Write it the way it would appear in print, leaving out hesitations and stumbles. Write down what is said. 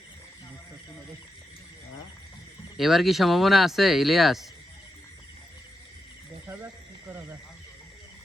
এবার কি সম্ভাবনা আছে ইলিয়াস? দেখা যাক কি করা যায়।